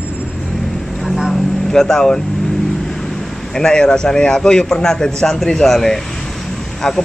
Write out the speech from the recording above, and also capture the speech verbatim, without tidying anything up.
Dua tahun. Dua tahun. Enak ya rasanya. Aku yo pernah jadi santri soalnya. Aku.